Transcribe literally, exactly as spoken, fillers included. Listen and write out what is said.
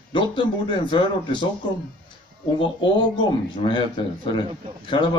Dottern bodde i en förort i Stockholm och var agom, som det heter, för själva.